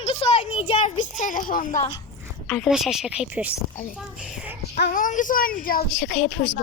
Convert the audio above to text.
Us oynayacağız biz telefonda. Arkadaşlar, şaka yapıyoruz. Evet. Among Us oynayacağız biz Şaka yapıyoruz bu.